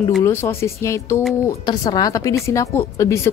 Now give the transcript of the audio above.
Dulu sosisnya itu terserah, tapi di sini aku lebih suka.